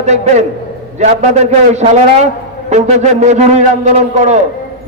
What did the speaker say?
দেখবেন যে আপনাদেরকে ওই শালারা বলতো যে মজুরির আন্দোলন করো।